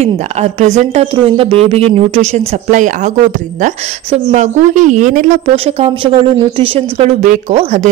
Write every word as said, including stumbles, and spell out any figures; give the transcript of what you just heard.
ಇಂದ placenta through ಇಂದ ಬೇಬಿಗೆ nutrition supply ಆಗೋದ್ರಿಂದ ಸೊ ಮಗುವಿಗೆ ಏನೆಲ್ಲ ಪೋಷಕಾಂಶಗಳು, ನ್ಯೂಟ್ರಿಷನ್ಸ್ಗಳು ಬೇಕೋ.